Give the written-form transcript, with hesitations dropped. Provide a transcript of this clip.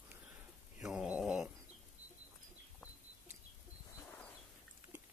いやー。